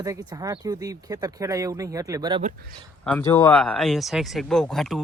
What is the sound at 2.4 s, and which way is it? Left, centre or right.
Speech, right.